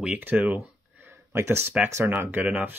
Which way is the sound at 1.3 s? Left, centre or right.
Right.